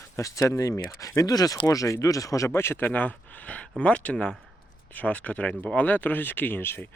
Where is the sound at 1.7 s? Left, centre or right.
Left.